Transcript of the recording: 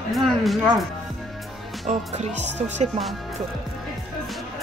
Oh Cristo, sei matto.